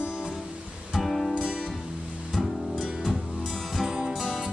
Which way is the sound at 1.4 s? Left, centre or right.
Centre.